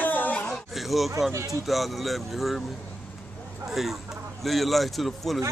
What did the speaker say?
Hey, Hood Congress 2011, you heard me? Hey, live your life to the fullest.